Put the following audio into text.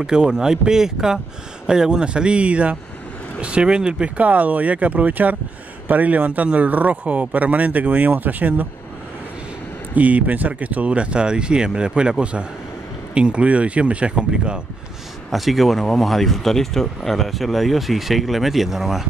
Porque bueno, hay pesca, hay alguna salida, se vende el pescado y hay que aprovechar para ir levantando el rojo permanente que veníamos trayendo y pensar que esto dura hasta diciembre. Después la cosa, incluido diciembre, ya es complicado. Así que bueno, vamos a disfrutar esto, agradecerle a Dios y seguirle metiendo nomás.